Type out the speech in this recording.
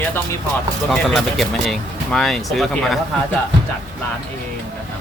ต้องมี port ต้องตลาดไปเก็บมาเอง ไม่ซื้อเข้ามา ปกติพ่อค้าจะจัดร้านเองนะครับ